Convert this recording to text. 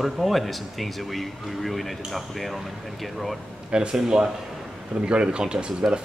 By, and there's some things that we really need to knuckle down on and get right. And it seemed like for the majority of the contest, it was about a